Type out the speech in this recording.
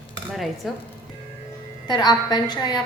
भरायचं. तर आप्यांच्या या.